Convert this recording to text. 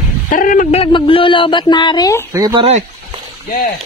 Tara na mag-vlog, maglolobat na, are. Sige, pare. Yeah.